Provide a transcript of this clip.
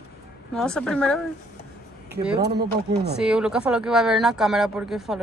Nossa, primeira vez. Quebraram meu bagulho, mano. Sim, o Lucas falou que vai ver na câmera porque falou.